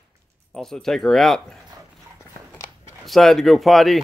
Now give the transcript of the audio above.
Also take her outside to go potty.